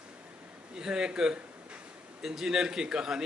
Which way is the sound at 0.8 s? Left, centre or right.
Centre.